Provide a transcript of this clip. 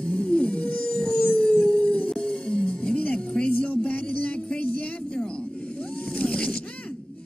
Maybe that crazy old bat isn't that crazy after all. Ah!